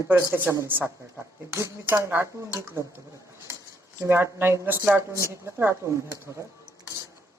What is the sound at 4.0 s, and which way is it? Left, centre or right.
Speech, right.